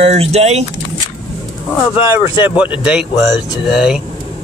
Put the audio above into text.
Thursday. I don't know if I ever said what the date was today.